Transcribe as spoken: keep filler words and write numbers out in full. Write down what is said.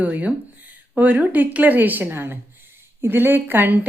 ഒരു ഡിക്ലറേഷനാണ്. ഇതിലെ കണ്ട.